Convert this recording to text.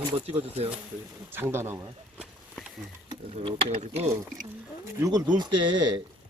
한번 찍어주세요. 장단홍어. 그래서 이렇게 해가지고 이걸 놓을 때.